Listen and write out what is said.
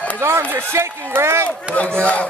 His arms are shaking, Greg.